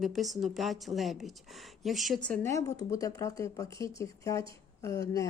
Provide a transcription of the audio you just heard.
Написано 5 лебідь. Якщо це небо, то буде брати пакетик 5 небо.